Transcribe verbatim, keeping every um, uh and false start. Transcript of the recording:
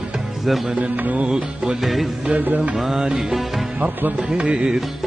زمن النور والعزة زماني، أرض الخير.